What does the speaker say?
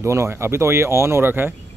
दोनों है। अभी तो ये ऑन हो रखा है।